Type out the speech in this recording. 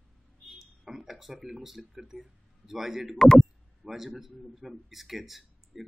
हम XY plane को select करते हैं, YZ को, YZ plane हम स्केच।